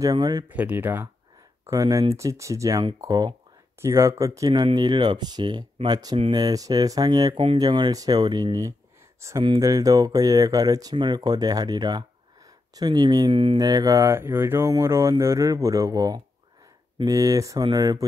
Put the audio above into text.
공정을 펴리라. 그는 지치지 않고 기가 꺾이는 일 없이 마침내 세상에 공정을 세우리니 섬들도 그의 가르침을 고대하리라. 주님인 내가 이름으로 너를 부르고 네 손을.